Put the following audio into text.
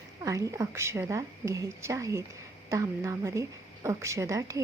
आणि अक्षदा घ्यायच्या आहेत. तामणामध्ये अक्षदा.